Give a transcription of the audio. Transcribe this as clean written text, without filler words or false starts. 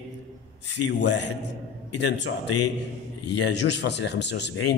في 1، إذا تعطي هي 2.75.